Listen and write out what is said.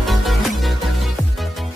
(no speech)